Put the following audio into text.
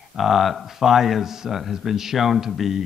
Phi has been shown to be